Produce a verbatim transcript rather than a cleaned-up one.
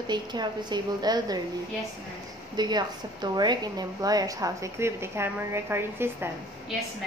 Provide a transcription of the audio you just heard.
Take care of disabled elderly? Yes, ma'am. Do you accept to work in the employer's house equipped with a camera recording system? Yes, ma'am.